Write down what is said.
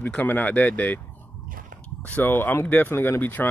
Be coming out that day. So I'm definitely going to be trying.